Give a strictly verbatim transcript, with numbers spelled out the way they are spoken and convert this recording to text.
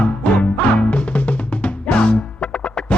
(no speech)